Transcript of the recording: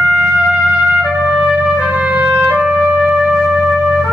(no speech)